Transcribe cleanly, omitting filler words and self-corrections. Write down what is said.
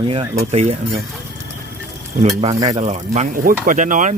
นี่ก็โรตีอ่ะคุณผู้ชม อุดหนุนบังได้ตลอดบังโอ้โหกว่าจะนอน